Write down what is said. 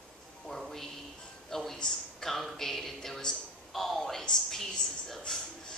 Where we always congregated, there was always pieces of